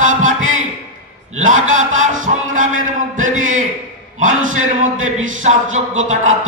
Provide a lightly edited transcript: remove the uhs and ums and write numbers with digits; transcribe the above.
Party লাগাতার সংগ্রামের মধ্যে দিয়ে মানুষের মধ্যে বিশ্বাসযোগ্যতাটা।